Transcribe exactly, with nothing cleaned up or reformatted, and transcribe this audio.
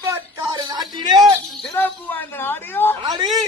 ஐம்பத்தாறு நாட்டிலே சிறப்பு வாய்ந்த நாடு. நாடு.